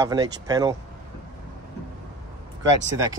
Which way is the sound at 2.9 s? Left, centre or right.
Centre.